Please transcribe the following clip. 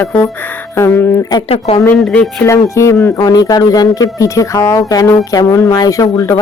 দেখো, একটা কমেন্ট দেখছিলাম কি অনিকা রুজানকে পিঠে খাওয়াও কেন, কেমন মা, এসব উল্টো।